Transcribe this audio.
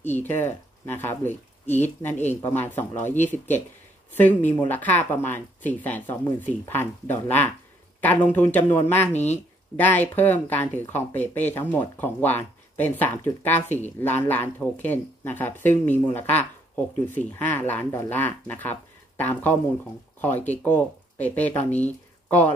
Ether นะครับ หรือ ETH นั่นเองประมาณ 227 ซึ่งมีมูลค่าประมาณ 424,000 ดอลลาร์ การลงทุนจำนวนมากนี้ได้เพิ่มการถือครองเปเป้ทั้งหมดของวาฬเป็น 3.94 ล้านล้านโทเค็นนะครับ ซึ่งมีมูลค่า 6.45 ล้านดอลลาร์นะครับ ตามข้อมูลของ CoinGecko เปเป้ตอนนี้ก็